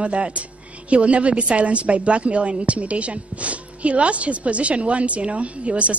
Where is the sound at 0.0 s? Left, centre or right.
Right.